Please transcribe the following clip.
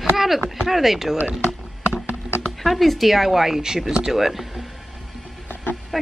How do they do it? How do these DIY YouTubers do it?